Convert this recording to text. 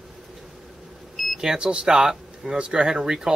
Cancel stop, and let's go ahead and recall.